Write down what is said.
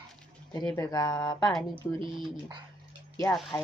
तर हे बघा पाणीपुरी या खाय.